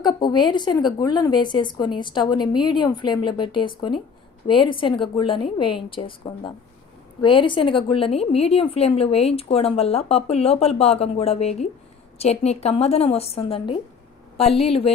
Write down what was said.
Cup వేరుశనగ గుళ్ళను వేసేసుకొని స్టవ్ని మీడియం ఫ్లేమ్లో పెట్టేసుకొని వేరుశనగ గుళ్ళని వేయించేసుకుందాం. వేరుశనగ గుళ్ళని మీడియం ఫ్లేమ్లో వేయించుకోవడం వల్ల పప్పు లోపల భాగం కూడా వేగి చట్నీ కమ్మదనం వస్తుందండి. పల్లీలు.